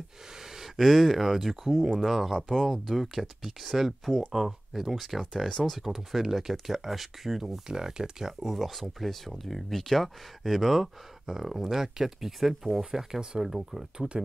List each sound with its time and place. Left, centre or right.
0.7 s speech: centre
7.6 s speech: right
8.5 s speech: centre
10.4 s speech: centre
12.9 s speech: right
13.4 s speech: centre
13.9 s speech: right